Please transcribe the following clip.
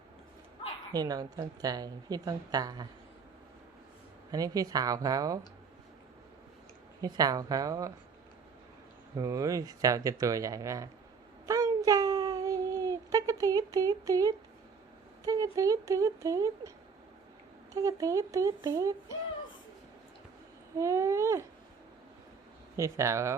นี่น้องตั้งใจ พี่ต้องตา อันนี้พี่สาวเขา พี่สาวเขาโอ้ยสาวจะตัวใหญ่มาก ตั้งใจ ตะกะตืดตืดตืด ตะกะตืดตืดตืด ตะกะตืดตืดตืด พี่สาวเขา